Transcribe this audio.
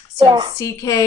So Yeah. CK.